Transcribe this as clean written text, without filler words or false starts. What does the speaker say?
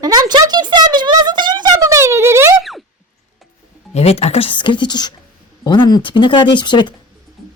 Anam çok yükselmiş. Bu nasıl düşüreceğim bu meyveleri? Evet arkadaşlar, Scary Teacher. Onun tipi ne kadar değişmiş, evet.